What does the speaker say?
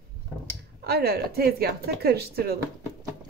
Ara ara tezgahta karıştıralım.